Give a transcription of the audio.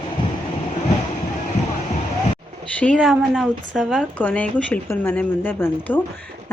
ಶ್ರೀರಾಮನ ಉತ್ಸವ ಕೊನೆಗೂ ಶಿಲ್ಪನ ಮನೆ ಮುಂದೆ ಬಂತು.